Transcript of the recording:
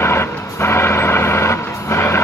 (no speech)